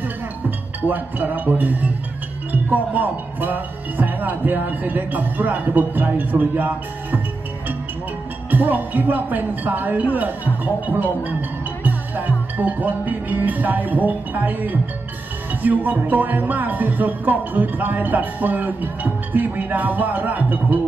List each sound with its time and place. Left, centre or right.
0.8 s speech: right
8.5 s speech: right
11.8 s music: right
15.6 s speech: right